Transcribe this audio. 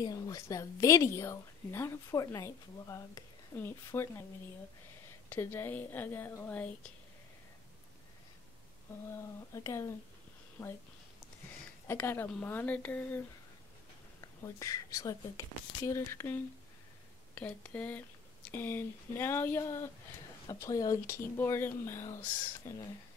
With a video, not a Fortnite vlog. I mean Fortnite video. Today I got like, well, I got a monitor, which is like a computer screen. Got that. And now y'all, I play on keyboard and mouse, and I